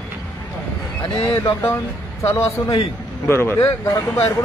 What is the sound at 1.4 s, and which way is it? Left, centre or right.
Speech, left.